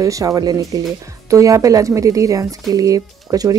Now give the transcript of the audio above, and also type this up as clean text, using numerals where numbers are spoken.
Shower लेने के लिए। तो यहाँ पे लंच में दीदी रेयांश के लिए कचौरी।